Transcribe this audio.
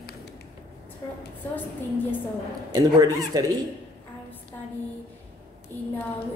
13 years old. And where do you study? I study in.